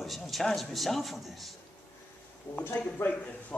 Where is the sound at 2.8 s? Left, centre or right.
Left.